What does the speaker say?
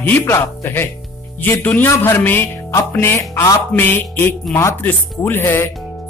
भी प्राप्त है। ये दुनिया भर में अपने आप में एकमात्र स्कूल है।